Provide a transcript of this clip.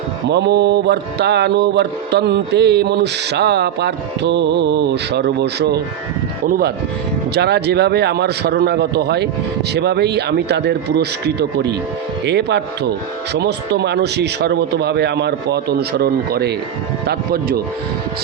মম বর্তানুবর্তন্তে মনুষ্যা পার্থ সর্বশ। অনুবাদ: যারা যেভাবে আমার শরণাগত হয়, সেভাবেই আমি তাদের পুরস্কৃত করি। হে পার্থ, সমস্ত মানুষই সর্বতোভাবে আমার পথ অনুসরণ করে। তাৎপর্য।